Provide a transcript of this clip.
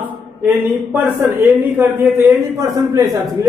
Any person, any कर दिए तो any person place article.